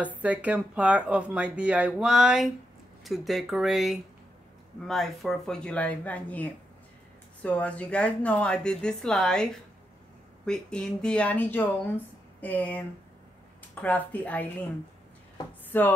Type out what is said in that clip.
Second part of my DIY to decorate my 4th of July beignet. So as you guys know, I did this live with Indiani Jones and Crafty Eileen. So